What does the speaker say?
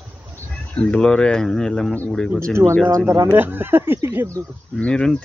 ब्लरै आयो भने यसलाई म उडेको चाहिँ 200 त राम्रै। मेरो नि।